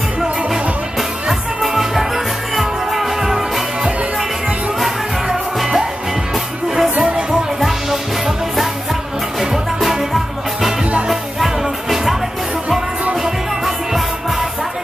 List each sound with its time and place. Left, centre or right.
0.2 s music: centre
4.7 s music: centre
7.0 s music: right
9.4 s music: centre